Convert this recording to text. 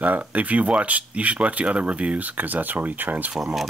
If you've watched, you should watch the other reviews, because that's where we transform all